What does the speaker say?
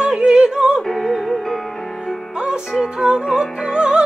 祈る明日のた。